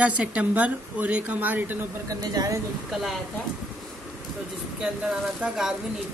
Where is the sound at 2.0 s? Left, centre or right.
Right.